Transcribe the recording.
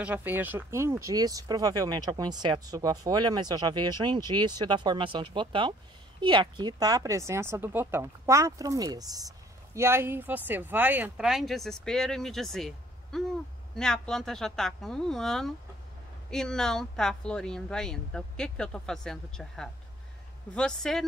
Eu já vejo indício, provavelmente algum inseto sugou a folha, mas eu já vejo indício da formação de botão. E aqui tá a presença do botão, 4 meses. E aí você vai entrar em desespero e me dizer, minha planta já tá com 1 ano e não tá florindo ainda. O que que eu tô fazendo de errado? Você